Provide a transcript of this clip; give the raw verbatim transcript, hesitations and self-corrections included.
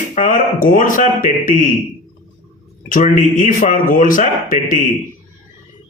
Our goals are petty. చూడండి, if our goals are petty.